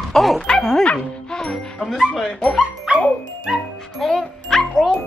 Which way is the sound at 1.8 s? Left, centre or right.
Centre.